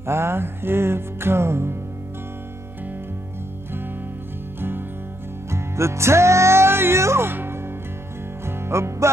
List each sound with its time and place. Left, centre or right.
0.0 s music: right
4.6 s music: right
5.5 s music: right